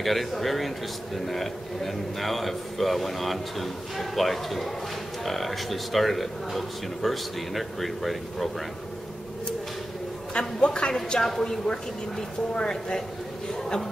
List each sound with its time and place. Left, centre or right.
0.0 s a man's voice: centre
10.6 s speech: left